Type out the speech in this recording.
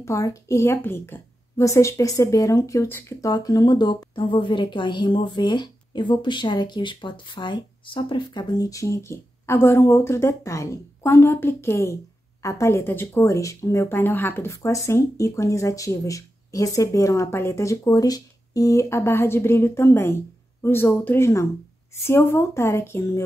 Park e reaplica. Vocês perceberam que o TikTok não mudou. Então, vou vir aqui, ó, em remover. Eu vou puxar aqui o Spotify, só para ficar bonitinho aqui. Agora, um outro detalhe. Quando eu apliquei a paleta de cores, o meu painel rápido ficou assim, ícones ativos receberam a paleta de cores e a barra de brilho também. Os outros não. Se eu voltar aqui no meu